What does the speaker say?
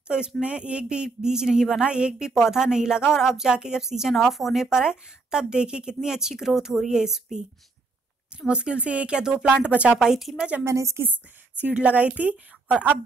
तो इसमें एक भी बीज नहीं बना, एक भी पौधा नहीं लगा। और अब जाके जब सीजन ऑफ होने पर है तब देखिए कितनी अच्छी ग्रोथ हो रही है इसकी। मुश्किल से एक या दो प्लांट बचा पाई थी मैं जब मैंने इसकी सीड लगाई थी, और अब।